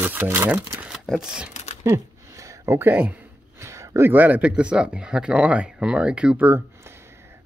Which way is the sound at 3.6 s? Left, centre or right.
Right.